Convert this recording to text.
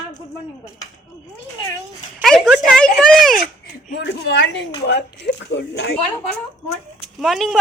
Good morning বল। এই good night বলে। Good morning বল, good night বলো, বলো। মর্নিং।